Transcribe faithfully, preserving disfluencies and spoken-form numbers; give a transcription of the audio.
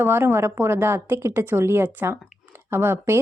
வாரம் வரப்போறதா அத்தைக்கிட்ட சொல்லியாச்சாம். அவ.